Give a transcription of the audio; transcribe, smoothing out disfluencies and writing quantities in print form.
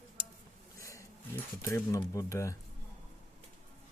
І потрібно буде.